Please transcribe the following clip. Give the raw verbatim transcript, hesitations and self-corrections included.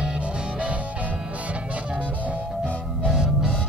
(no speech)